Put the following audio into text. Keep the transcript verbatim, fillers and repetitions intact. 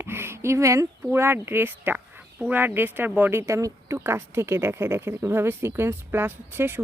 Even পুরা ড্রেসটা পুরা ড্রেসটার বডিতে আমি একটু কাছ থেকে দেখাই, দেখে কীভাবে সিকোয়েন্স প্লাস হচ্ছে।